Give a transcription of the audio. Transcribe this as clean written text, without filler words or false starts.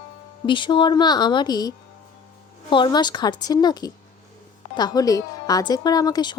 বিশ্বকর্মা আমারই ফরমাস খাটছেন নাকি? তাহলে আজ একবার আমাকে।